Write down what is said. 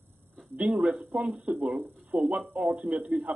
being responsible for what ultimately happened.